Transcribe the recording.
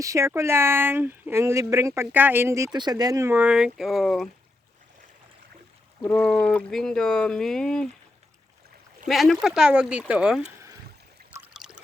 Share ko lang ang libreng pagkain dito sa Denmark. Oh. Grabing dami. May ano pa tawag dito, oh?